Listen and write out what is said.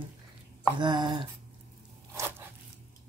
제가.